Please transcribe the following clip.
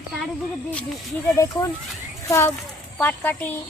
চারিদিকে দিকে দেখুন সব পাটকাঠি।